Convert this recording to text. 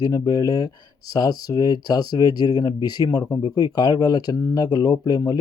ಉದ್ದಿನಬೇಳೆ, ಸಾಸಿವೆ, ಜೀರಿಗೆನ ಬಿಸಿ ಮಾಡ್ಕೊಬೇಕು. ಈ ಕಾಳುಗಳೆಲ್ಲ ಚೆನ್ನಾಗಿ ಲೋ ಫ್ಲೇಮಲ್ಲಿ.